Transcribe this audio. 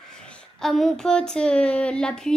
À mon pote l'appui.